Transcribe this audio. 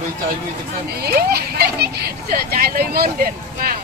លុយចាយលុយទៅសិន ចាយលុយមុនទៀតមក។